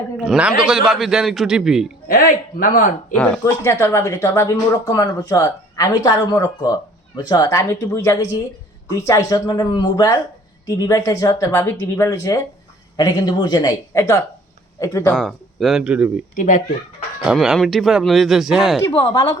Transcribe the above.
নাম তো কইছি ভাবি, দেন একটু টিপি। এই মামন, এবার কইস না তোর বাবিরে, তোর বাবি মূর্খ মানুষ বুঝছ, আমি তো আরো মূর্খ বুঝছ। তা আমি একটু বুঝা গেছি তুই চাইছত মানে মোবাইল টিভি বাইর চাইছ, তোর বাবি টিভি বাইর লইছে, এটা কিন্তু বুঝে নাই। এই ধর একটু ধর। হ্যাঁ, দেন একটু টিপি। টিভি একটু। আমি টিপে আপনার দিতেছি। হ্যাঁ। কি ভালো।